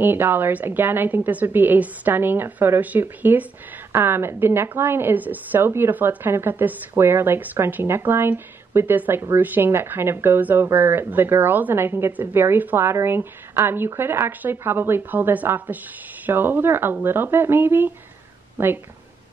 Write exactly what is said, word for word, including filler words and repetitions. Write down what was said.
eight dollars. Again, I think this would be a stunning photo shoot piece. Um, the neckline is so beautiful. It's kind of got this square, like scrunchy neckline with this like ruching that kind of goes over the girls, and I think it's very flattering. Um, you could actually probably pull this off the shoulder a little bit, maybe, like.